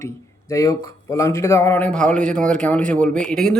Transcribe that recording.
যাই হোক, পলাংটিটা তো আমার অনেক ভালো লেগেছে, তোমাদের কেমন লেগেছে বলবে। এটা কিন্তু।